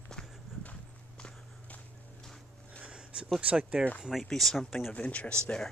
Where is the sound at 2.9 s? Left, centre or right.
Centre.